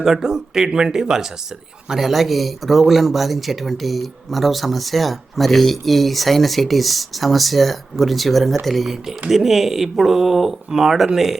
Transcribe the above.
తగ్గట్టు ట్రీట్మెంట్ ఇవ్వాల్సి వస్తుంది. మరి అలాగే రోగులను బాధించేటువంటి మరో సమస్య మరి ఈ సైనసైటిస్ సమస్య గురించి వివరంగా తెలియజేయండి. దీన్ని ఇప్పుడు మోడర్న్